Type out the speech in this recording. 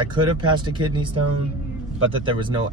I could have passed a kidney stone, but that there was no